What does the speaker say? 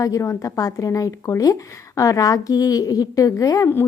ಆಗಿರುವಂಥ ಪಾತ್ರೆನ ಇಟ್ಕೊಳ್ಳಿ. ರಾಗಿ ಹಿಟ್ಟಿಗೆ.